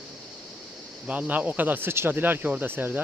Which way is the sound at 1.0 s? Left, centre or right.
Centre.